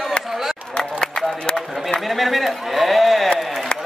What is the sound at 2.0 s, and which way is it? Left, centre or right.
A man's voice, centre.